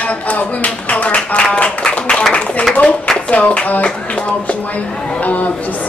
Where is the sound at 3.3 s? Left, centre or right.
Left.